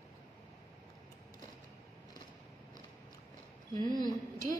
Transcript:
Do you